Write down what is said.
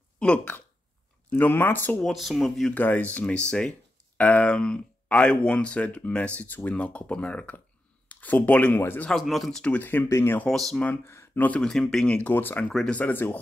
Look, no matter what some of you guys may say, I wanted Messi to win that Copa America. Footballing wise, this has nothing to do with him being a horseman, nothing with him being a goat and greatness. That is a